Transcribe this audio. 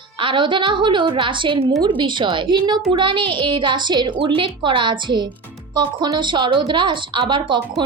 আরাধনা হলো রাসের মূল বিষয়। বিভিন্ন পুরাণে এই রাসের উল্লেখ করা আছে। কখনো শরৎ রাস, আবার কখনো।